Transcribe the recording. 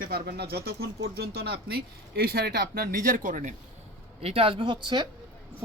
পারবেন না যতক্ষণ পর্যন্ত না আপনি এই শাড়িটা আপনার নিজের করে নেন। এটা আসবে হচ্ছে।